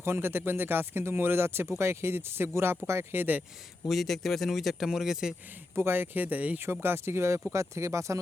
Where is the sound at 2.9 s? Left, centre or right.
Right.